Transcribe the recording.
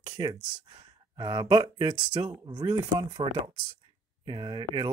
kids, but it's still really fun for adults. It